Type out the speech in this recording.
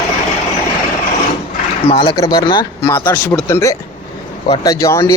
ಮಾಲಕರ ಬರ್ನ ಮಾತಾಡ್ಸಿ ಬಿಡ್ತೇನೆ ರೀ. ಒಟ್ಟ ಜಾನ್.